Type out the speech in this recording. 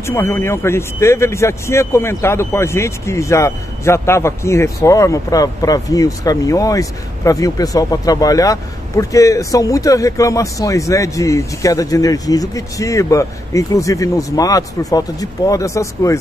Última reunião que a gente teve, ele já tinha comentado com a gente que já estava aqui em reforma para vir os caminhões, para vir o pessoal para trabalhar, porque são muitas reclamações, né, de queda de energia em Juquitiba, inclusive nos matos, por falta de poda, essas coisas.